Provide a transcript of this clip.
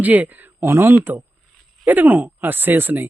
যে অনন্ত, এতে কোনো শেষ নেই।